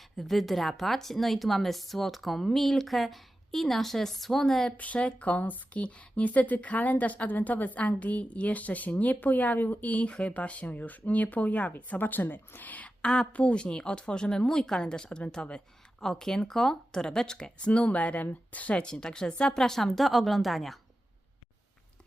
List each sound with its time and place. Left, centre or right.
0.0 s speech: centre
4.8 s speech: left
13.0 s a woman's voice: centre